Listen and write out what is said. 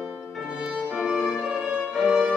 (no speech)